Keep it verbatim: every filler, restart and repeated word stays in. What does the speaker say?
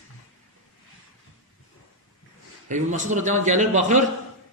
İbn Məsud radiyallahu anh gəlir, baxır.